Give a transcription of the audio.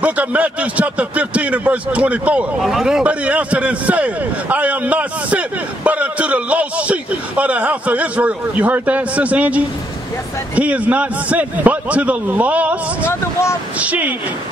Book of Matthew chapter 15 and verse 24. But he answered and said, I am not sent but unto the lost sheep of the house of Israel. You heard that, Sis Angie? Yes, I did. He is not sent but to the lost sheep.